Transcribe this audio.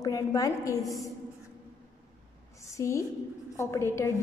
Operand 1 is C, operator.